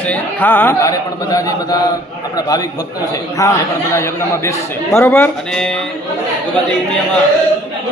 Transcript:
હા. બારે પણ બધા જે બધા આપણા ભાવિક ભક્તો છે એ પણ બધા યજ્ઞમાં બેસશે. બરોબર. અને ભગવતી ઉમિયામાં.